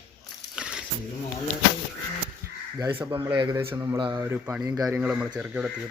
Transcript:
Guys, അപ്പോൾ നമ്മൾ ഏകദേശം നമ്മൾ ആ ഒരു പണിയും കാര്യങ്ങളും നമ്മൾ ചെറുക്കിവിടെ.